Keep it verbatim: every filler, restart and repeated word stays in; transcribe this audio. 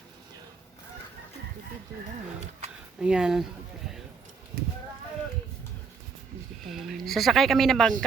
Ayan. Sasakay kami ng bangka.